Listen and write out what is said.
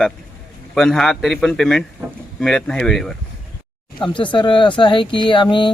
पण हा तरी पण पेमेंट मिळत नाही वेळेवर. आमचं सर असं आहे की आम्ही.